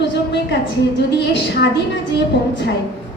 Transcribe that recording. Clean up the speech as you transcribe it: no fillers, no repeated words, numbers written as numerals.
প্রজন্মের কাছে যদি এ স্বাদই না যেয়ে পৌঁছায়।